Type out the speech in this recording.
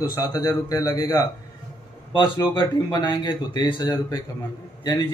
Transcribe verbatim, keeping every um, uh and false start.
तो सात हज़ार रुपये लगेगा, पाँच लोगों का टीम बनाएंगे तो तेईस हज़ार रुपये कमाएंगे। यानी।